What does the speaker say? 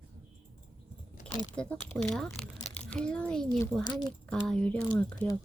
이렇게 뜯었고요. 할로윈이고 하니까 유령을 그려.